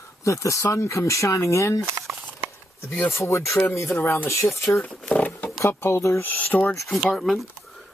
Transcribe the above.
Let the sun come shining in. The beautiful wood trim even around the shifter, cup holders, storage compartment.